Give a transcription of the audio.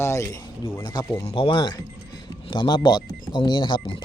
ได้อยู่นะครับผมเพราะว่า สามารถบอดตรงนี้นะครับผม